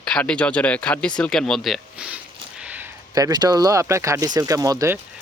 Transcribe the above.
খাড্ডি জর্জেটের খাড্ডি সিল্কের মধ্যে। ফ্যাব্রিক্সটা হলো আপনার খাড্ডি সিল্কের মধ্যে।